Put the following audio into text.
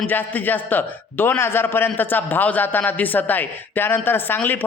जास्तीत जास्त 2000 पर्यंतचा भाव जाताना दिसत आहे. त्यानंतर सांगली.